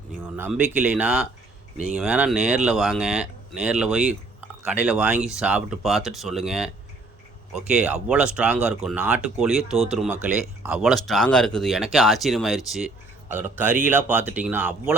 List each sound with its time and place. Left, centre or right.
0.3 s speech: centre